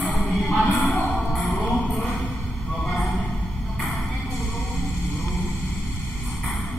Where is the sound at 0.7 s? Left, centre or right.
Left.